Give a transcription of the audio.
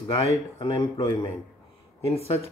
Guide unemployment. In such